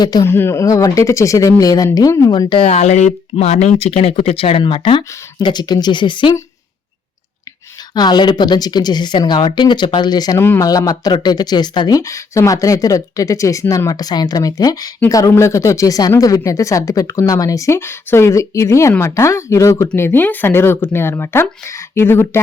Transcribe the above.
అయితే వంట అయితే చేసేదేం లేదండి. వంట already morning chicken ఎక్కువ తెచ్చాడనమాట. ఇంకా చికెన్ చేసేసి ఆల్రెడీ పొద్దున్న చికెన్ చేసేసాను కాబట్టి ఇంకా చపాతీలు చేశాను. మళ్ళీ మత్త రొట్టె అయితే చేస్తుంది. సో మా అత్తనైతే రొట్టె అయితే చేసింది అనమాట సాయంత్రం అయితే. ఇంకా రూమ్లోకి అయితే వచ్చేసాను. ఇంకా వీటిని అయితే సర్ది పెట్టుకుందాం అనేసి. సో ఇది అనమాట ఈరోజు కుట్టినది, సండే రోజు కుట్టినది అనమాట. ఇది కుట్టా.